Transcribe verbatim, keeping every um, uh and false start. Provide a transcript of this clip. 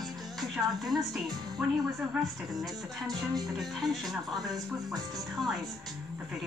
Qajar dynasty when he was arrested amid the tension, the detention of others with Western ties. The video.